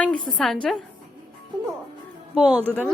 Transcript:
Hangisi sence? Bu. Bu oldu, değil mi?